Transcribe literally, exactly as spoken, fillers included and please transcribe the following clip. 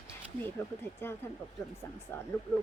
นี่พระพุทธเจ้าท่านอบรมสั่งสอนลูกๆ